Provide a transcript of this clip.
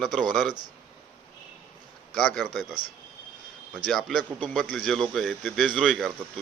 तर होणारच. का करतायत असं? म्हणजे आपल्या कुटुंबातले जे लोक आहेत ते देशद्रोही करतात.